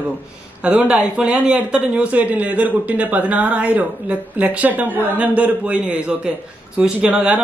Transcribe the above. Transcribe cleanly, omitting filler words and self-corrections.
അതുകൊണ്ട് ഐഫോൺ ഞാൻ ഈ അടുത്തിട്ട് ന്യൂസ് കേട്ടില്ല, ഏതൊരു കുട്ടിന്റെ 16,000 ലക്ഷട്ടം പോയി, അങ്ങനെ എന്തോ ഒരു പോയിന് ഗൈസ്. ഓക്കെ, സൂക്ഷിക്കണം. കാരണം.